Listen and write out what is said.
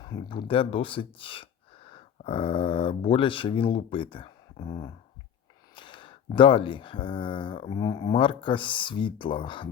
Буде досить боляче він лупити. Далі, марка світла.